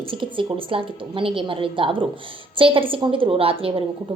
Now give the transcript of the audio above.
ಚಿಕಿತ್ಸೆ ಕೊಡಿಸಲಾಗಿತ್ತು. ಮನೆಗೆ ಮರಳಿದ್ದ ಅವರು ಚೇತರಿಸಿಕೊಂಡಿದ್ದರು. ರಾತ್ರಿಯವರೆಗೂ ಕುಟುಂಬ.